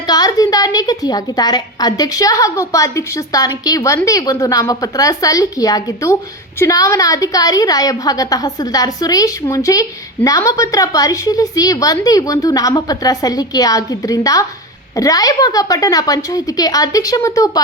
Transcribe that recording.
ಸರ್ಕಾರದಿಂದ ನಿಗದಿಯಾಗಿದ್ದಾರೆ. ಅಧ್ಯಕ್ಷ ಹಾಗೂ ಉಪಾಧ್ಯಕ್ಷ ಸ್ಥಾನಕ್ಕೆ ಒಂದೇ ಒಂದು ನಾಮಪತ್ರ ಸಲ್ಲಿಕೆಯಾಗಿದ್ದು, ಚುನಾವಣಾ ಅಧಿಕಾರಿ ರಾಯಭಾಗ ತಹಸೀಲ್ದಾರ್ ಸುರೇಶ್ ಮುಂಜೆ ನಾಮಪತ್ರ ಪರಿಶೀಲಿಸಿ ಒಂದೇ ಒಂದು ನಾಮಪತ್ರ ಸಲ್ಲಿಕೆಯಾಗಿದ್ದರಿಂದ ರಾಯಭಾಗ ಪಟ್ಟಣ ಪಂಚಾಯಿತಿಗೆ ಅಧ್ಯಕ್ಷ ಮತ್ತು.